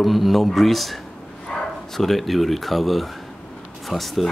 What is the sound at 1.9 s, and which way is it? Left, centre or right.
A man's voice, centre.